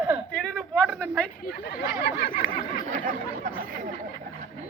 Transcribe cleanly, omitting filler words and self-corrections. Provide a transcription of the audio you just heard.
திடீர்னு போட்டிருந்த நைட்.